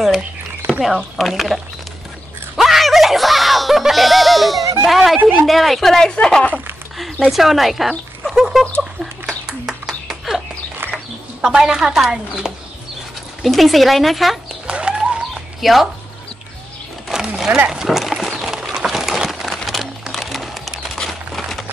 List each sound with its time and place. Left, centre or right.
0.8 s speech: centre
2.5 s music: centre
5.2 s a woman's voice: right
5.5 s speech: centre
7.2 s speech: centre
8.2 s bird: centre
9.5 s a sound: centre
11.4 s a woman's voice: centre
13.4 s speech: centre
14.7 s bird: centre
15.3 s chicken: centre
17.1 s a sound: centre
19.4 s music: centre